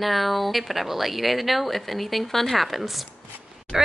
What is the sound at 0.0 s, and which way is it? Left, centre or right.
A woman's voice, centre.